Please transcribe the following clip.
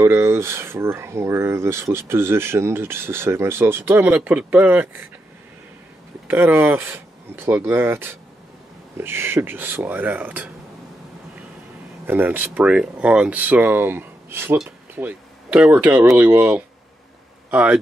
Photos for where this was positioned, just to save myself some time when I put it back. Take that off, unplug that. It should just slide out. And then spray on some Slipplate. That worked out really well. I